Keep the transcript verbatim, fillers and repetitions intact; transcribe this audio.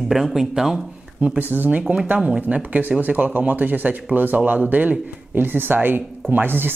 Branco, então, não preciso nem comentar muito, né? Porque se você colocar o Moto G sete Plus ao lado dele, ele se sai com mais